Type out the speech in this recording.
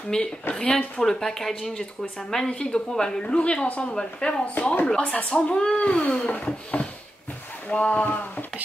Mais rien que pour le packaging, j'ai trouvé ça magnifique. Donc on va l'ouvrir ensemble, on va le faire ensemble. Oh, ça sent bon! Waouh!